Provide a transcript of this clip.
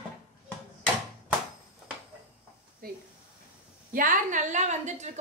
யார் நல்லா வந்துட்டு இருக்கு?